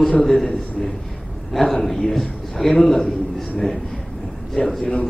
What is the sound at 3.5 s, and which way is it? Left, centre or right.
Speech, centre.